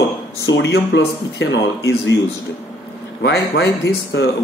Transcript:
Sodium plus ethanol is used. Why this?